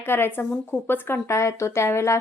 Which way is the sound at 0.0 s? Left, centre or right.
Left.